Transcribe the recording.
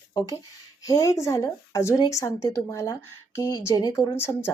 Okay, हे एक झालं. अजून एक सांगते तुम्हाला की जेणेकरून समजा.